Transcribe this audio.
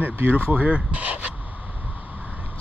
Isn't it beautiful here?